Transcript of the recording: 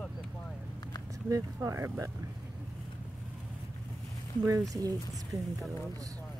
It's a bit far, but roseate spoonbills.